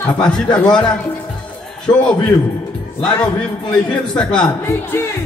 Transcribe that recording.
A partir de agora, show ao vivo, live ao vivo com Leivinha dos Teclados.